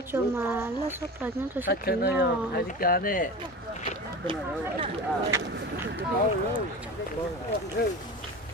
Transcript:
Cho mà lo sắp là nhớ cho sắp nó.